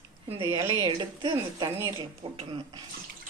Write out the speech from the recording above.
இந்த இலையை எடுத்து அந்த தண்ணீரில் போட்டுடணும்.